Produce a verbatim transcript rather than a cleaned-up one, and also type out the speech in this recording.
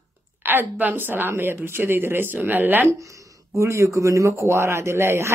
Aad baan u salaamayaa bulshadayda reer Somaliland. Guul iyo gobonimo ku waaraadi leeyahay.